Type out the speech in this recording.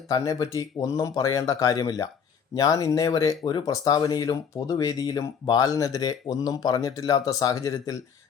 തന്നെപ്പറ്റി ഒന്നും പറയേണ്ട കാര്യമില്ല. ഞാൻ ഇന്നേവരെ ഒരു പ്രസ്താവനയിലും പൊതുവേദിയിലും ബാലനെതിരെ ഒന്നും പറഞ്ഞിട്ടില്ലാത്ത സാഹചര്യത്തിൽ.